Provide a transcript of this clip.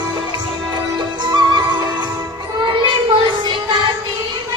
बोली मुस्काती।